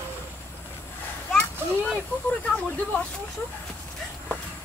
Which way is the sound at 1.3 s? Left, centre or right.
Centre.